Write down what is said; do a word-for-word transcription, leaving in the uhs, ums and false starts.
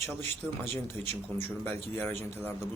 Çalıştığım acenta için konuşuyorum. Belki diğer acentalarda bu